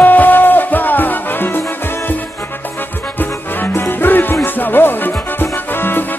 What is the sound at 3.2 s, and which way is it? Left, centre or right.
Music, left.